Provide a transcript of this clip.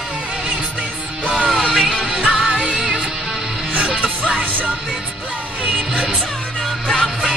This whirling knife, the flash of its blade, turn about.